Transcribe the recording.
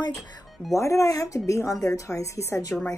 Like, why did I have to be on there twice? He said, you're my